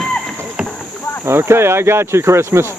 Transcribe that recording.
Okay, I got you, Christmas.